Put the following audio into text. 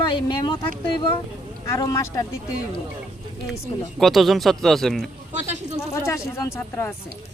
মেমও থাকতে হইব, আরও মাস্টার দিতে হইব এই স্কুলে। কতজন ছাত্র আছে এমনি? 85 জন ছাত্র আছে।